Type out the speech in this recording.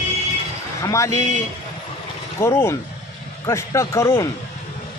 हमाली करून, कष्ट करून.